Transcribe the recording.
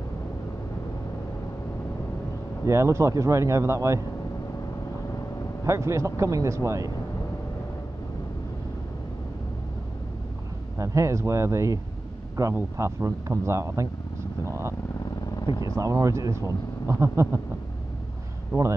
Yeah, it looks like it's raining over that way. Hopefully it's not coming this way. And here's where the gravel path run comes out, I think. Something like that. I think it's that one, or is it this one? One of them.